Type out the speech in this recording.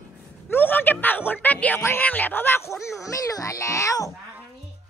หนูคงจะเป่าขนแป๊บเดียวก็แห้งแหละเพราะว่าขนหนูไม่เหลือแล้ว